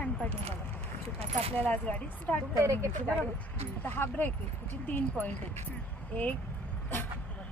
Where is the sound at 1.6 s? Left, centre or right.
Centre.